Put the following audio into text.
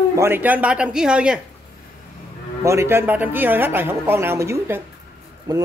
Bò này trên 300 kg hơi nha. Bò này trên 300 kg hơi hết rồi, không có con nào mà dưới trơn. Mình.